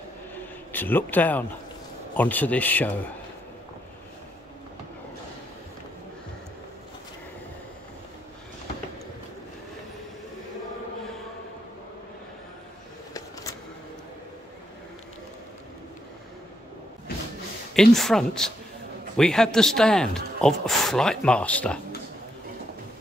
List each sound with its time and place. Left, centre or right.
0.7 s speech: centre
17.7 s speech: centre